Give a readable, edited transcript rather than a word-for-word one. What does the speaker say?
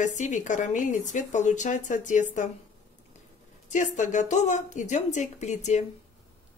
Красивый карамельный цвет получается тесто. Тесто готово, идемте к плите.